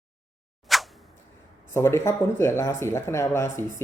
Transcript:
สวัสดีครับคนที่เกิดราศีลัคนาราศี